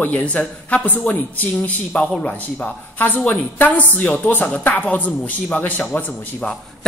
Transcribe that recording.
延伸，它不是问你精细胞或卵细胞，它是问你当时有多少个大孢子母细胞跟小孢子母细胞。